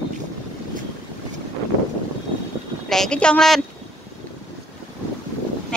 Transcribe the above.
Lẹ cái chân lên.